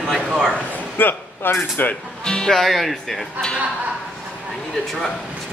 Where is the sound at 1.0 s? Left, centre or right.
Left.